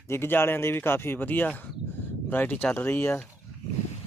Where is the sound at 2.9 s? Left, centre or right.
Left.